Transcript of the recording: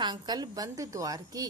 सांकल बंद द्वार की।